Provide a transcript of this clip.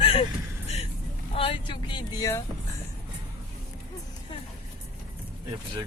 Ay çok iyiydi ya. Yapacak.